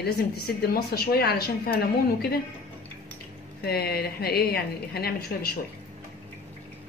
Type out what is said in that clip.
لازم تسد المصة شوية علشان فيها ليمون وكده، فإحنا إيه يعني هنعمل شوية بشوية.